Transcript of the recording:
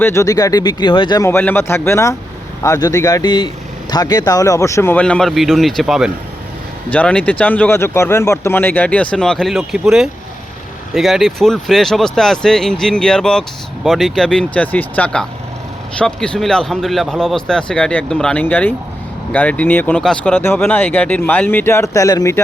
যদি গাড়িটি বিক্রি হয়ে যায়, মোবাইল নাম্বার থাকবে না, আর যদি গাড়িটি থাকে তাহলে অবশ্যই মোবাইল নাম্বার ভিডিওর নিচে পাবেন। যারা নিতে চান যোগাযোগ করবেন। বর্তমানে এই গাড়িটি আছে নোয়াখালী লক্ষ্মীপুরে। এই গাড়িটি ফুল ফ্রেশ অবস্থায় আছে। Engine, gearbox, body, cabin, chassis, চাকা সব কিছু মিলে আলহামদুলিল্লাহ ভালো অবস্থায় আছে। গাড়িটি একদম রানিং গাড়ি। গাড়িটি নিয়ে কোনো কাজ করাতে হবে না। এই গাড়িটির মাইল মিটার, তেলের মিটার।